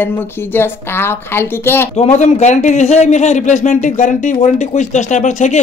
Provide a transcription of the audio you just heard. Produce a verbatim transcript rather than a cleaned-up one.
मुखी जस का खालकी के। तो मतलब गारंटी दिसे मी replacement guarantee warranty कोई दस टाइप छ के?